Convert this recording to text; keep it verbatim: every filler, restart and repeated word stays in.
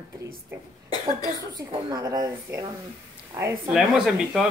Triste. ¿Por qué sus hijos no agradecieron a esa La hemos madre? Invitado.